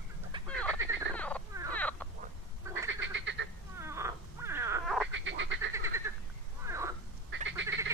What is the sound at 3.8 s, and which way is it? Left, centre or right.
Cat, centre.